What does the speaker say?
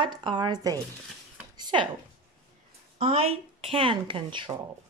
What are they? So, I can control.